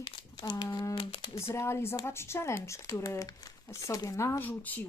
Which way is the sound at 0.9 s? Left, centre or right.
Left.